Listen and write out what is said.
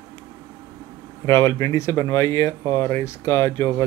रावलपिंडी से बनवाई है और इसका जो।